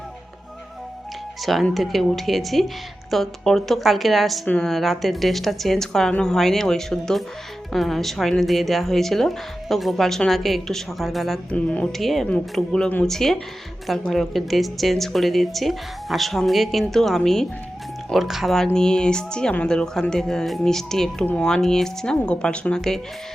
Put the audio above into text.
শয়ন থেকে উঠিয়েছি। তো ওর তো কালকে রাতের ড্রেসটা চেঞ্জ করানো হয়নি, ওই শুদ্ধ শয়নে দিয়ে দেওয়া হয়েছিল। তো গোপাল সোনাকে একটু সকালবেলা উঠিয়ে মুখ টুকগুলো মুছিয়ে তারপরে ওকে ড্রেস চেঞ্জ করে দিচ্ছি। আর সঙ্গে কিন্তু আমি ওর খাবার নিয়ে এসেছি, আমাদের ওখান থেকে মিষ্টি একটু মোয়া নিয়ে এসেছিলাম গোপাল সোনাকে।